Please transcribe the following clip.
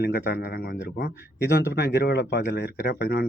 லிங்கத்தாங்க வந்திருக்கும். இது வந்து பார்த்தீங்கன்னா கிரிவல பாதையில் இருக்கிற 14.